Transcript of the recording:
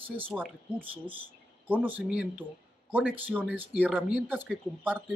Acceso a recursos, conocimiento, conexiones y herramientas que comparten.